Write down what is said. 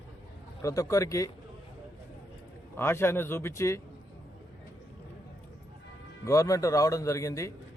ప్రతి ఒక్కరికి ఆశ అనేది చూపించి గవర్నమెంట్ రావడం జరిగింది.